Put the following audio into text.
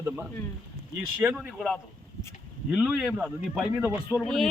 ఈ చేను నీకు రాదు, ఇల్లు ఏం రాదు, నీ పై మీద వస్తువులు కూడా.